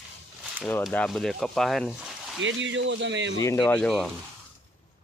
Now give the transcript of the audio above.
જો આ બધે કપા હે ને. કેરીયું જોવો તમે એમાં. ઝીંડવા જોવા આમ.